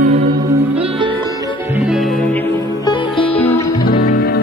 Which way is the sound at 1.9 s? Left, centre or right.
Centre.